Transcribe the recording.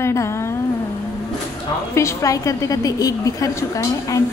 Fish fry करते करते एक बिखर चुका है एंड।